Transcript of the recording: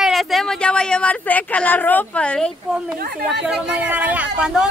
Regresemos ya va a llevar seca la ropa. Ey, pues me dice, ya que vamos a llegar allá. Cuando